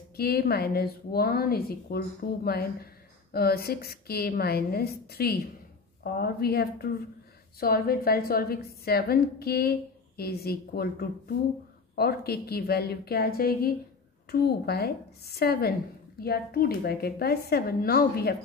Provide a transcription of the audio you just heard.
K minus 1 is equal to 6k minus 3, और we have to solve it while solving 7k is equal to 2 और k की value क्या आ जाएगी 2 by 7 या 2 divided by 7. Now we have